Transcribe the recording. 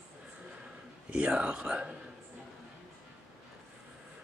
Jahre.